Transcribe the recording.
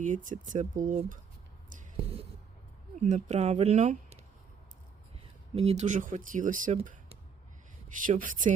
Здається, це було б неправильно. Мені дуже хотілося б, щоб в цей